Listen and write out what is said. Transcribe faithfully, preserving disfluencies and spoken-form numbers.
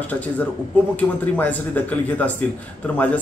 महाराष्ट्राचे जर उपमुख्यमंत्री माझ्यासाठी दखल घेत असतील तर माझ्या.